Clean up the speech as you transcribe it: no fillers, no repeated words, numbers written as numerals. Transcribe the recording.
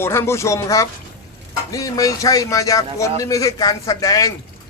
ท่านผู้ชมครับ นี่ไม่ใช่มายากลนี่ไม่ใช่การแสดง